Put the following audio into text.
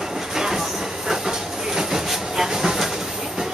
谷保、谷保。